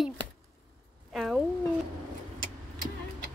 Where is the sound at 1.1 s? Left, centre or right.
Centre.